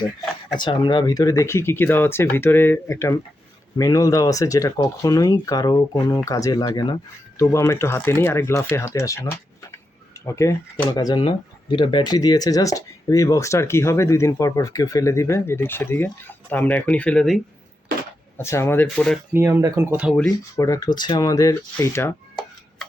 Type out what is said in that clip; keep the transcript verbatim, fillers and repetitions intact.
আচ্ছা, আমরা ভিতরে দেখি কি কি দেওয়া আছে। ভিতরে একটা ম্যানুয়াল দেওয়া আছে, যেটা কখনোই কারো কোনো কাজে লাগে না, তবু আমরা একটু হাতে নিই। আরেক গ্লাভে হাতে আসে না। ওকে, কোনো কাজের না। দুইটা ব্যাটারি দিয়েছে জাস্ট। এই বক্সটা আর কী হবে, দুই দিন পর পর কেউ ফেলে দিবে এদিক সেদিকে, তা আমরা এখনই ফেলে দিই। আচ্ছা, আমাদের প্রোডাক্ট নিয়ে আমরা এখন কথা বলি। প্রোডাক্ট হচ্ছে আমাদের এইটা।